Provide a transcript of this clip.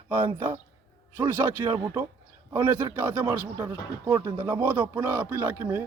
ಅಂತ ಸುಳ್ಳು ಸಾಕ್ಷಿ ಹೇಳ್ಬಿಟ್ಟು ಅವನ ಹೆಸರು ಖಾತೆ ಮಾಡಿಸ್ಬಿಟ್ಟಾರೆ ಕೋರ್ಟಿಂದ. ನಮ್ಮ ಹೋದ ಪುನಃ ಅಪೀಲ್ ಹಾಕಿಮಿ.